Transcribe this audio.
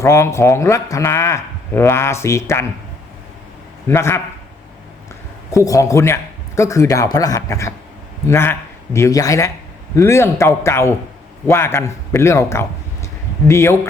ครองของลัคนาราศีกัน นะครับ คู่ของคุณเนี่ยก็คือดาวพฤหัสนะครับนะฮะเดี๋ยวย้ายแล้วเรื่องเก่าๆว่ากันเป็นเรื่องเก่าๆเดี๋ยว